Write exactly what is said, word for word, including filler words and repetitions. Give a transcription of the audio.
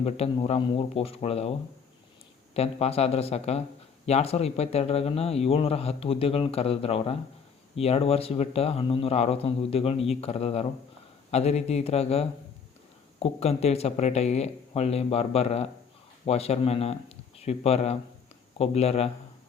ಬಿಟ್ಟು ನೂರ ಮೂರು ಪೋಸ್ಟ್ಗಳದಾವು. ಟೆಂತ್ ಪಾಸ್ ಆದ್ರೆ ಸಾಕು. ಎರಡು ಸಾವಿರ ಇಪ್ಪತ್ತೆರಡರಾಗನ ಏಳ್ನೂರ ಹತ್ತು ಹುದ್ದೆಗಳನ್ನ ಕರೆದಿದ್ರು ಅವ್ರು. ಎರಡು ವರ್ಷ ಬಿಟ್ಟು ಹನ್ನೊಂದು ನೂರ ಅರವತ್ತೊಂದು ಹುದ್ದೆಗಳನ್ನ ಈಗ ಕರೆದಿದಾರು. ಅದೇ ರೀತಿ ಇದ್ರಾಗ ಕುಕ್ ಅಂತೇಳಿ ಸಪ್ರೇಟಾಗಿ, ಹೊಳ್ಳಿ ಬಾರ್ಬರ, ವಾಷರ್ಮ್ಯಾನ, ಸ್ವೀಪರ, ಕೊಬ್ಲರ.